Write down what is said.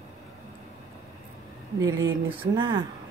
Nilinis na.